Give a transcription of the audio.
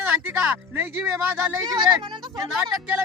आणती का? लय जीव आहे माझा, लय जीव आहे. म्हणून तर ते नाटक केलं.